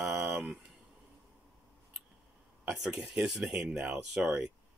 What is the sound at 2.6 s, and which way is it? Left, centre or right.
Speech, centre.